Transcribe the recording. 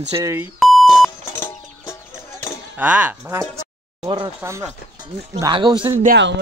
Cherry. Ah. भागो।